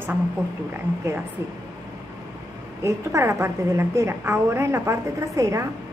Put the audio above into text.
Pasamos costura, nos queda así. Esto para la parte delantera. Ahora en la parte trasera